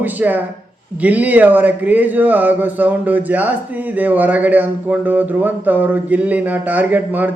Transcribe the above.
ಬಹುಶಃ ಗಿಲ್ಲಿಯವರ ಕ್ರೇಜು ಹಾಗೂ ಸೌಂಡು ಜಾಸ್ತಿ ಇದೆ ಹೊರಗಡೆ ಅಂದ್ಕೊಂಡು ಧ್ರುವಂತ್ ಅವರು ಗಿಲ್ಲಿನ ಟಾರ್ಗೆಟ್.